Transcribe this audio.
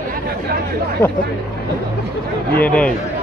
DNA.